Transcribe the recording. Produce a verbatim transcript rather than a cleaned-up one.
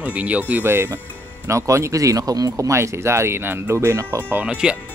Bởi vì nhiều khi về mà nó có những cái gì nó không không hay xảy ra thì là đôi bên nó khó khó nói chuyện.